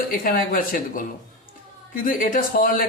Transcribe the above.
এখানে একবার ছেদ করলো, কিন্তু এটা সরলরেখা।